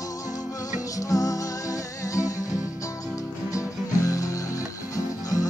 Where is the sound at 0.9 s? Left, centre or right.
Left.